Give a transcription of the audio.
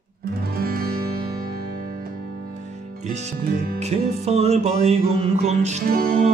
Ich blicke voll Beugung und Stolz.